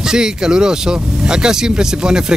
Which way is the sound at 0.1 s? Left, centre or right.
Centre.